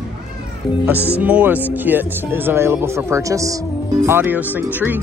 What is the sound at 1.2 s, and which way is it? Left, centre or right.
Speech, centre.